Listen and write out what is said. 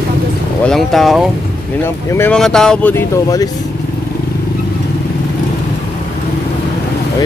Walang tao. Yung may mga tao po dito, umalis.